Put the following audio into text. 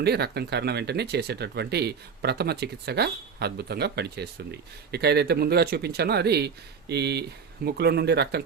రక్తం కారిన వెంటనే చేసేటటువంటి ప్రథమ చికిత్సగా అద్భుతంగా పనిచేస్తుంది. ఇక ఏదైతే ముందుగా చూపించానో అది ఈ ముక్కులో నుండి రక్తం.